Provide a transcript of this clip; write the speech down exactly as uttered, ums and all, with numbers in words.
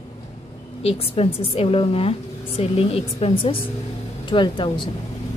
Expenses எவ்வளோங்க? Selling expenses twelve thousand.